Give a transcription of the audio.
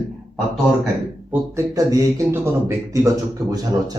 বা তরকারি, প্রত্যেকটা দিয়েই কিন্তু কোনো ব্যক্তিবাচককে বোঝানো হচ্ছে।